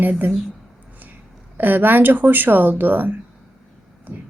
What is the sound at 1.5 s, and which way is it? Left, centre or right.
Speech, right.